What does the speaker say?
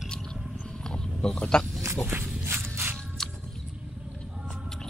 Magkatak. Oh.